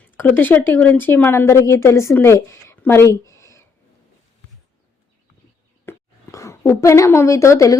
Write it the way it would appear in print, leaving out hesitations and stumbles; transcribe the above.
కృతి శెట్టి గురించి మనందరికీ తెలిసిందే. మరి ఉప్పెన మూవీతో తెలుగు.